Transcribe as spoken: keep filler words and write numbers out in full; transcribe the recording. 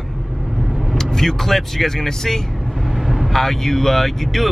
A few clips you guys are gonna see how you, uh, you do it.